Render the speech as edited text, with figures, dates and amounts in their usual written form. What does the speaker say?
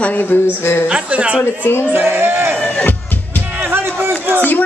Honey Booze Booze. That's what it seems like. So you